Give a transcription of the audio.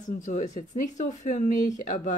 Und so ist jetzt nicht so für mich, aber